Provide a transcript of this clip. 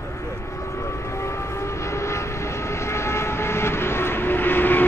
(no speech)